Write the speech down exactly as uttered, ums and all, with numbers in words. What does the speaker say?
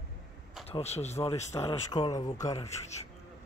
To su zvali stara škola Vuk Karadžić.